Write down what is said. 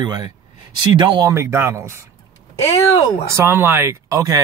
She don't want McDonald's. Ew. So I'm like, okay.